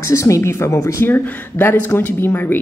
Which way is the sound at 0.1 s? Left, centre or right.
Left.